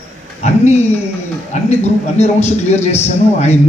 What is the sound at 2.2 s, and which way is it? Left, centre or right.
A man's voice, left.